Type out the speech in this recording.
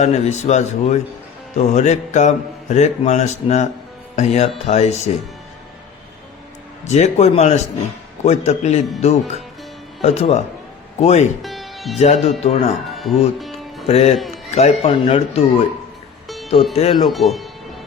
અને વિશ્વાસ હોય તો હરેક કામ હરેક માણસના અહીંયા થાય છે. જે કોઈ માણસને કોઈ તકલીફ, દુઃખ અથવા કોઈ જાદુ ટોણા, ભૂત પ્રેત કાંઈ પણ નડતું હોય તો તે લોકો.